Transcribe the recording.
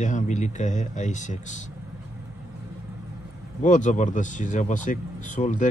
यहाँ भी लिखा है ISEX। बहुत ज़बरदस्त चीज़ है। बस एक सोल।